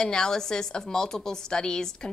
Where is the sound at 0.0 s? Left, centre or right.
Left.